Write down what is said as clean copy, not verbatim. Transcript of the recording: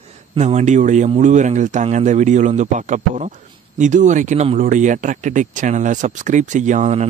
இந்த வண்டியுடைய முழு விவரங்கள் தாங்க அந்த வீடியோவில் வந்து பார்க்க போகிறோம். இது வரைக்கும் நம்மளுடைய டிராக்டர்டெக் சேனலை சப்ஸ்கிரைப் செய்யாத